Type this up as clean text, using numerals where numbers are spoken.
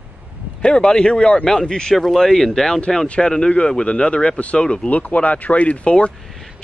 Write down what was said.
Hey everybody, here we are at Mountain View Chevrolet in downtown Chattanooga with another episode of Look What I Traded For.